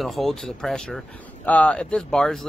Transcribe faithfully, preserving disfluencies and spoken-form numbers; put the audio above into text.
Gonna hold to the pressure. Uh, if this bar's